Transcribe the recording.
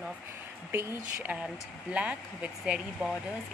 Of beige and black with zari borders.